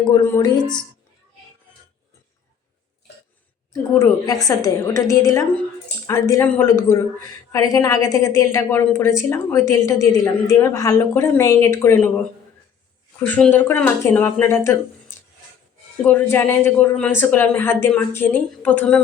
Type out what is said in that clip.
গোলমরিচ গুঁড়ো একসাথে ওটা দিয়ে দিলাম, আর দিলাম হলুদ গুঁড়ো। আর এখানে আগে থেকে তেলটা গরম করেছিলাম, ওই তেলটা দিয়ে দিলাম। দিয়ে এবার ভালো করে ম্যারিনেট করে নেবো, খুব সুন্দর করে মাখিয়ে নেবো। আপনারা তো গরু জানেন যে গরুর মাংসগুলো আমি হাত দিয়ে মাখিয়ে নিই। প্রথমে।